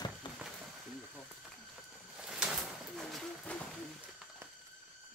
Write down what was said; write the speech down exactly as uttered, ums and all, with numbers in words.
Tính được không?